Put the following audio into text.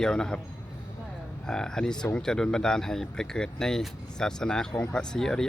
ยวนะครับ อานิสงส์จะดลบันดาลให้ไปเกิดในศาสนาของพระศรีอริ